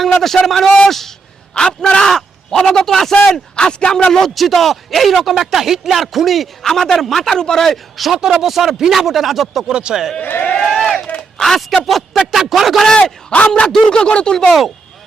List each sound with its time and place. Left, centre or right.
0.0 s a man's voice: centre
1.5 s speech: centre
3.5 s speech: left
4.4 s a man's voice: centre
7.9 s speech: centre
9.6 s speech: centre
10.7 s a sound: centre
11.9 s speech: centre
13.5 s a man's voice: centre
14.4 s speech: centre